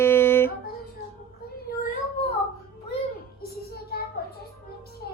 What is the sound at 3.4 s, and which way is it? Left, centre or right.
Child singing, left.